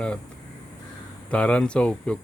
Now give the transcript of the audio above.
तारांचा उपयोग.